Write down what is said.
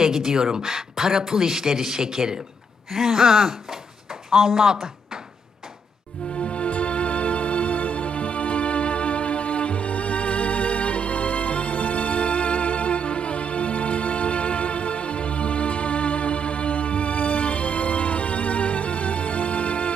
Gidiyorum. Para pul işleri şekerim. Ha. Anladım.